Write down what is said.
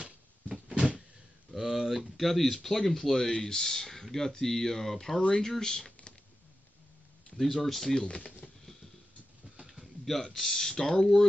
Got these plug and plays. Got the Power Rangers. These are sealed. Got Star Wars.